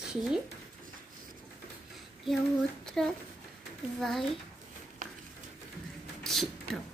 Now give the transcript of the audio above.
Aqui. E a outra vai aqui, pronto.